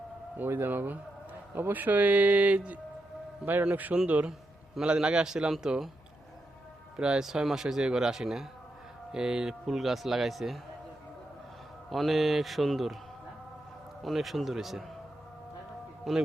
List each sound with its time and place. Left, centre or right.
0.3 s a man's voice: right; by 5.9 s centre
6.9 s speech: centre
11.9 s speech: centre
14.0 s speech: centre
16.1 s speech: centre